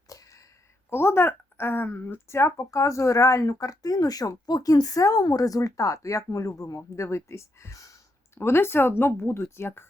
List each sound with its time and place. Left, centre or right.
0.1 s a sound: left
0.9 s a woman's voice: left
8.4 s speech: left